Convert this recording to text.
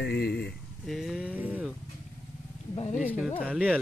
ए, निस्किन थालिहाल्यो।